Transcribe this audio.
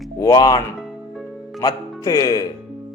வான், மத்து.